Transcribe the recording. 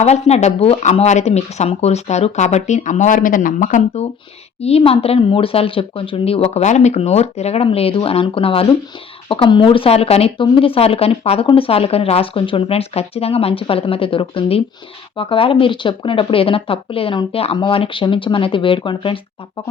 కావాల్సిన డబ్బు అమ్మవారైతే మీకు సమకూరుస్తారు. కాబట్టి అమ్మవారి మీద నమ్మకంతో ఈ మంత్రాన్ని 3 సార్లు చెప్పుకొని చూడండి. ఒకవేళ మీకు నోరు తిరగడం లేదు అని అనుకున్న వాళ్ళు ఒక 3 సార్లు కానీ, 9 సార్లు కానీ, 11 సార్లు కానీ రాసుకొని చూడండి ఫ్రెండ్స్. ఖచ్చితంగా మంచి ఫలితం అయితే దొరుకుతుంది. ఒకవేళ మీరు చెప్పుకునేటప్పుడు ఏదైనా తప్పులు ఏదైనా ఉంటే అమ్మవారిని క్షమించమని అయితే వేడుకోండి ఫ్రెండ్స్. తప్పకుండా.